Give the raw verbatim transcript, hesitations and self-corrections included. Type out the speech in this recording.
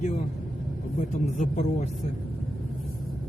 Видео об этом запорожце.